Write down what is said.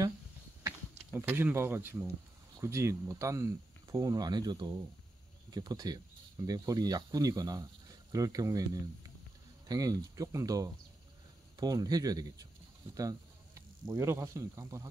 보시는 바와 같이 뭐 굳이 뭐 딴 보온을 안 해줘도 이렇게 버텨요. 근데 벌이 약군이거나 그럴 경우에는 당연히 조금 더 보온을 해줘야 되겠죠. 일단 뭐 열어봤으니까 한번.